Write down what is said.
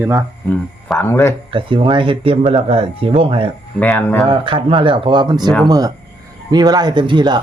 เนาะ ฝังเลย ก็สิว่าไงเฮ็ดเตรียมไว้แล้วก็สิวงให้ แม่นแม่น ว่าคัดมาแล้วเพราะว่ามัน10กว่ามื้อมีเวลาให้เต็มที่แล้ว